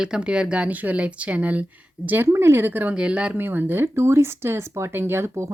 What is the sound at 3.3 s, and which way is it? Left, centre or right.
Speech, right.